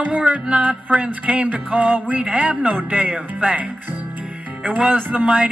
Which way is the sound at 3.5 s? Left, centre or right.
Right.